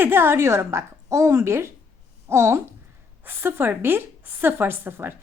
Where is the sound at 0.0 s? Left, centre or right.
Right.